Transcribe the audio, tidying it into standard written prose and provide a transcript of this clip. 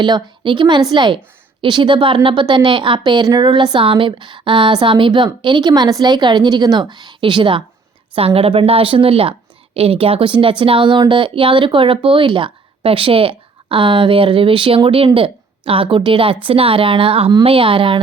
എനിക്ക് മനസ്സിലായി. ഇഷിത പറഞ്ഞപ്പോൾ തന്നെ ആ പേരിനോടുള്ള സമീപം എനിക്ക് മനസ്സിലായി കഴിഞ്ഞിരിക്കുന്നു. ഇഷിത, സങ്കടപ്പെടേണ്ട ആവശ്യമൊന്നുമില്ല. എനിക്ക് ആ കൊച്ചിന്റെ അച്ഛനാവുന്നതുകൊണ്ട് യാതൊരു കുഴപ്പവും ഇല്ല. പക്ഷേ വേറൊരു വിഷയം കൂടിയുണ്ട്. ആ കുട്ടിയുടെ അച്ഛൻ ആരാണ്, അമ്മയാരാണ്?